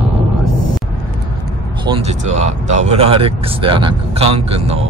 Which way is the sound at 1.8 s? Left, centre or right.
Centre.